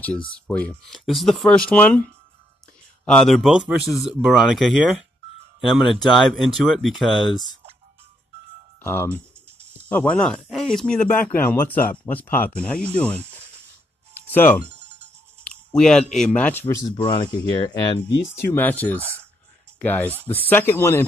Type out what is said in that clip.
For you. This is the first one. They're both versus Beronica here, and I'm going to dive into it because, oh, why not? Hey, it's me in the background. What's up? What's poppin'? How you doing? So, we had a match versus Beronica here, and these two matches, guys, the second one in